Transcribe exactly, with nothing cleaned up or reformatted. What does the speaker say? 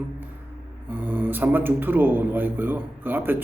어, 삼 반 중투로 나와 있고요. 그 앞에.